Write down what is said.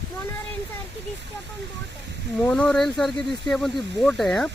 Monorail सारखी दिसते पण बोट आहे. मोनोरेल सारखी दिसते पण ती बोट आहे हा.